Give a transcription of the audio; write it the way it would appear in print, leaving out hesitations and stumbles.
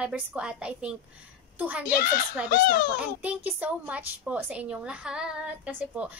Subscribers ko at I think 200 subscribers na ako. And thank you so much po sa inyong lahat. Kasi po,